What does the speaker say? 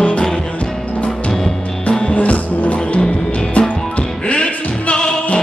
It's no.